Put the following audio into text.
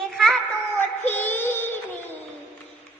ค่ะตัวที่นี่